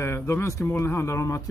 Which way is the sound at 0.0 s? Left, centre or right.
Left.